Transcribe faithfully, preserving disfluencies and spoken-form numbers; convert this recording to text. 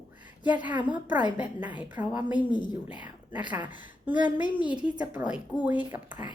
อย่าถามว่าปล่อยแบบไหน เพราะว่าไม่มีอยู่แล้วนะคะ เงินไม่มีที่จะปล่อยกู้ให้กับใคร